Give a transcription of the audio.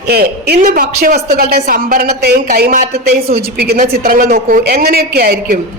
ഇന്ന് ഭക്ഷ്യവസ്തുക്കളുടെ സംഭരണത്തെയും കൈമാറ്റത്തെയും സൂചിപ്പിക്കുന്ന ചിത്രങ്ങൾ നോക്കൂ. എങ്ങനെയൊക്കെ ആയിരിക്കും?